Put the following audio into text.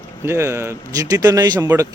म्हणजे GT तर नाही 100%.